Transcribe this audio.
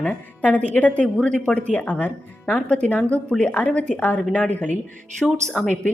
தனது இடத்தை உறுதிப்படுத்திய அவர் 44.66 வினாடிகளில் ஷூட்ஸ் அமைப்பில்.